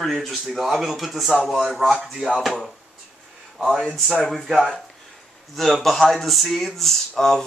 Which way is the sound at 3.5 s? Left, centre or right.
Centre.